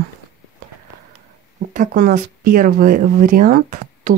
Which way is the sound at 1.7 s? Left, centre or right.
Right.